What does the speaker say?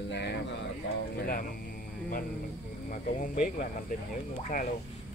Nè bà con. Là mình mà cũng không biết là mình tìm hiểu cũng sai luôn.